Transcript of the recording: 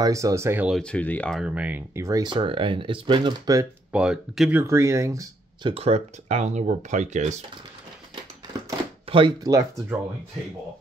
Guys, say hello to the Iron Man Eraser, and it's been a bit, but give your greetings to Krypt. I don't know where Pike is. Pike left the drawing table.